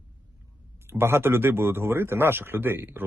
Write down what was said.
Багато людей будуть говорити, наших людей.